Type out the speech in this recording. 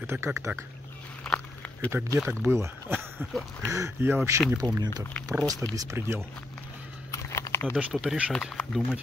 Это как так? Это где так было? Я вообще не помню, это просто беспредел. Надо что-то решать, думать.